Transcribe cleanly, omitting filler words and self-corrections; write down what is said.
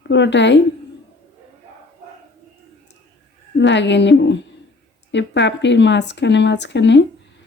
পুরোটাই লাগিয়ে নেব। এই পাপড়ির মাঝখানে মাঝখানে।